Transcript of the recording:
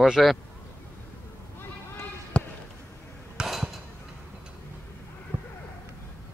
Može.